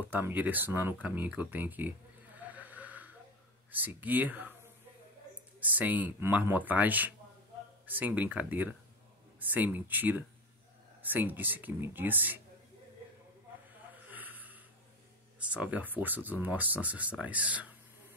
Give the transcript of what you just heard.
Tá me direcionando o caminho que eu tenho que seguir, sem marmotagem, sem brincadeira, sem mentira, sem disse que me disse. Salve a força dos nossos ancestrais.